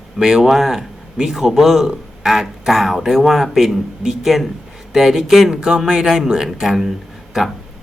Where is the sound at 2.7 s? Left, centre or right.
Centre.